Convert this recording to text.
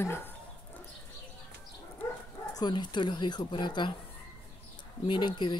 Bueno, con esto los dejo por acá. Miren qué